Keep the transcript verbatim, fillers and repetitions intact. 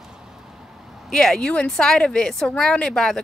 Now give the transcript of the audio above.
Yeah, you inside of it, surrounded by the